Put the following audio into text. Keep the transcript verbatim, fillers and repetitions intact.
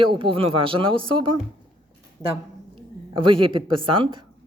Уповноважена особа? Да. Ви є підписант?